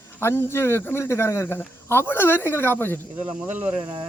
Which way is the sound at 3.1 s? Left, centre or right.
Centre.